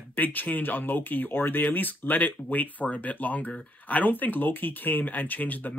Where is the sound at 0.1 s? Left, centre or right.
Left.